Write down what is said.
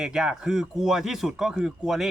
ขยากคือกลัวที่สุดก็คือกลัวเลข